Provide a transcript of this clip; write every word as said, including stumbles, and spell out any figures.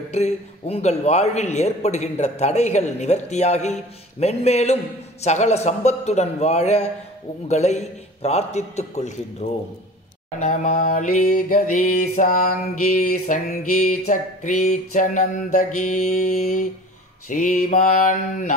பெற்று உங்கள் வாழ்வில் ஏற்படுகின்ற தடைகள் நிவர்த்தியாகி மென்மேலும் சகல சம்பத்துடன் வாழ உங்களை பிரார்த்தித்துக் கொள்கின்றோம். வனமாலி கதி சாங்கி சங்கி சக்ரீ ச நந்தகி ஸ்ரீமான்.